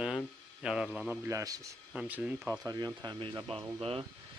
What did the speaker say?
Yararlana bilərsiniz. Həmçinin paltar yuyan təmiri ilə bağlı da.